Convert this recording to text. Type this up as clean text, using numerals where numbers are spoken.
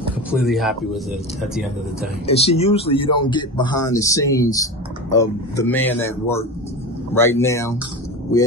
Completely happy with it at the end of the day. And see, usually you don't get behind the scenes of the man at work. Right now, we